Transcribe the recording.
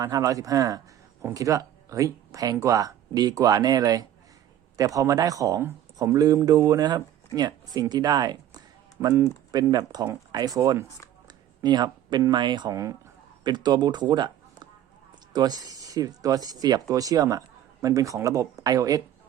515 ผมคิดว่า เฮ้ย แพงกว่าดีกว่าแน่เลย แต่พอมาได้ของผมลืมดูนะครับ เนี่ยสิ่งที่ได้ มันเป็นแบบของ iPhone นี่ครับ เป็นไมค์ของเป็นตัวบลูทูธอะ ตัวเสียบตัวเชื่อมอะมันเป็นของระบบ iOS.